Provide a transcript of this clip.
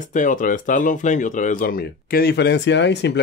Otra vez Talonflame y otra vez dormir. ¿Qué diferencia hay?